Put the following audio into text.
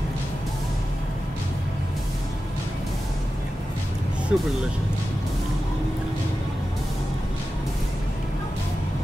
Super delicious.